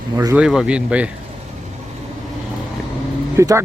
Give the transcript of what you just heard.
Можливо, він би і так.